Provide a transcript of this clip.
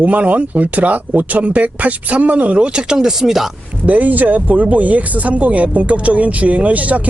5만원, 울트라 5,183만원으로 책정됐습니다. 네, 이제 볼보 EX30의 본격적인 주행을 시작해.